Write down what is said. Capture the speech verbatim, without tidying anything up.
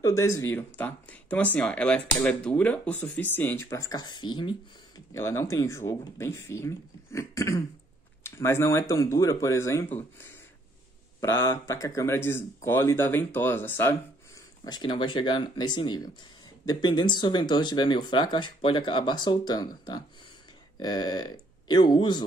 Eu desviro, tá? Então assim, ó, ela é, ela é dura o suficiente pra ficar firme. Ela não tem jogo, bem firme. Mas não é tão dura, por exemplo, pra, pra que a câmera descole da ventosa, sabe? Acho que não vai chegar nesse nível. Dependendo se sua ventosa estiver meio fraca, acho que pode acabar soltando, tá? É, eu uso